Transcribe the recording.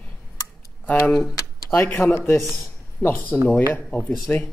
I come at this not as a lawyer, obviously.